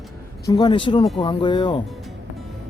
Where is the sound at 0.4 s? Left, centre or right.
Centre.